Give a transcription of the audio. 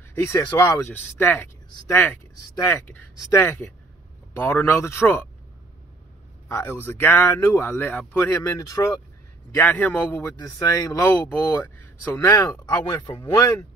He said, so I was just stacking, stacking, stacking, stacking. I bought another truck. It was a guy I knew. I put him in the truck, got him over with the same load board. So now I went from one.